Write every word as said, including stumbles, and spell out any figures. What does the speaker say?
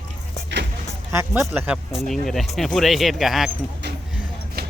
ฮักหมดล่ะครับอุ๋งอิ๋งก็ได้ ผู้ใดเฮ็ดก็ฮัก